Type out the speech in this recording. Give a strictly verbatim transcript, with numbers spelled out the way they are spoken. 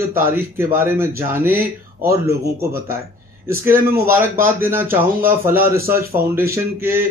तारीख के बारे में जाने और लोगों को बताए। इसके लिए मैं मुबारकबाद देना चाहूँगा फलाह रिसर्च फाउंडेशन के।